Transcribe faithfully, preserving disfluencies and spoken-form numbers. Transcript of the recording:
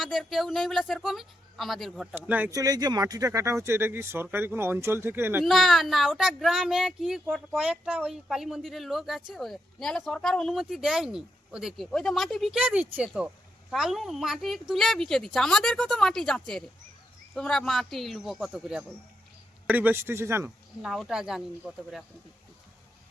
আমাদের কেউ নেই বলে সেরকমই আমাদের ঘরটা। না, অ্যাকচুয়ালি এই যে মাটিটা কাটা হচ্ছে, এটা কি সরকারি কোনো অঞ্চল থেকে না? না না, ওটা গ্রামে কি ক- কয়েকটা ওই কালী মন্দিরের লোক আছে, ওই নাহলে সরকার অনুমতি দেয়নি ওদেরকে। ওই তো মাটি বিকে দিচ্ছে তো, কালু মাটি তুলে বিকে দিচ্ছে। আমাদেরকেও তো মাটি যাচ্ছে রে, তোমরা মাটি লুবো কত করে বল। গাড়ি বেচতেছে জানো? না, ওটা জানিনি কত করে এখন বিক্রি।